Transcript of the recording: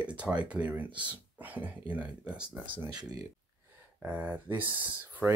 The tie clearance, you know, that's initially it. This frame.